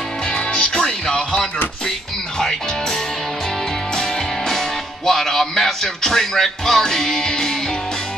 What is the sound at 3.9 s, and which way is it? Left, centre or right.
Music, centre.